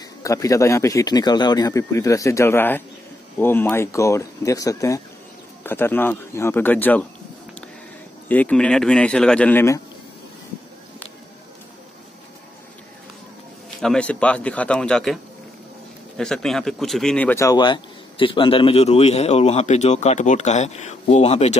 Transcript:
काफ़ी ज़्यादा यहाँ पे हीट निकल रहा है और यहाँ पे पूरी तरह से जल रहा है। ओ my God, देख सकते हैं खतरनाक यहाँ पे गजब। 1 मिनट भी नहीं से लगा जलने में। अब मैं इसे पास दिखाता हूँ जाके। देख सकते हैं यहाँ पे कुछ भी नहीं बचा हुआ है, सिर्फ अंदर में जो रुई है और वहाँ पे जो कार्डबोर्ड का है वो वहाँ पे।